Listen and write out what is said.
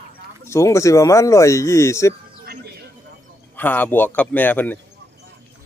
สูงก็สิประมาณ125บวกครับแม่เพิ่นนี่